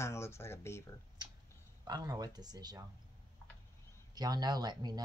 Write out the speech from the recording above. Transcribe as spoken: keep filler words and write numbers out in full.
Kind of looks like a beaver. I don't know what this is, y'all. If y'all know, let me know.